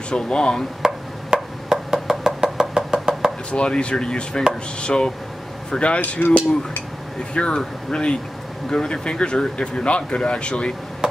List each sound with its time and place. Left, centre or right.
0.1 s a man's voice: left
0.8 s wood block: centre
2.7 s knock: centre
3.5 s a man's voice: left
5.9 s cutlery: left
7.3 s a man's voice: left